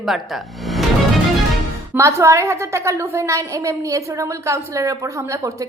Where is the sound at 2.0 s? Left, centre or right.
Right.